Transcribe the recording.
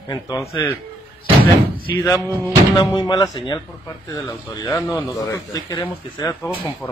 Entonces, sí da una muy mala señal por parte de la autoridad, ¿no? Nosotros sí queremos que sea todo conforme.